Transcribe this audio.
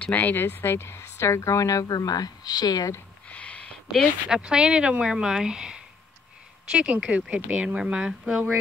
Tomatoes, they started growing over my shed. This, I planted them where my chicken coop had been, where my little